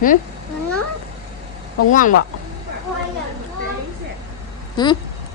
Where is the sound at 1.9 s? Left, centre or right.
Left.